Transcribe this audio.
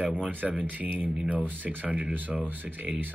At 117, you know, 600 or so, 680.